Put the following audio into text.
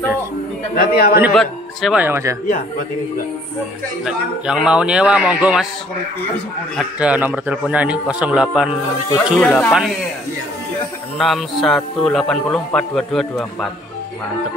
Berarti ini buat sewa ya Mas ya? Iya, buat ini juga. Yang mau nyewa monggo Mas. Ada nomor teleponnya ini 0878 6180 42224. Mantep.